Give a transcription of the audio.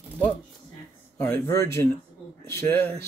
What? All right, Virgin share.